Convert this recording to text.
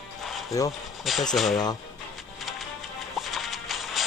哎呦，要开始了啦！